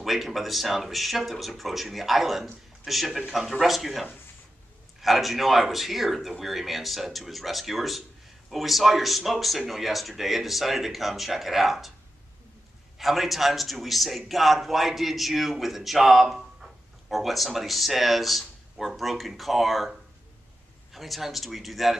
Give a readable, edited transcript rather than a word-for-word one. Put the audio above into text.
Awakened by the sound of a ship that was approaching the island. The ship had come to rescue him. "How did you know I was here?" the weary man said to his rescuers. "Well, we saw your smoke signal yesterday and decided to come check it out." How many times do we say, "God, why did you," with a job or what somebody says or a broken car? How many times do we do that?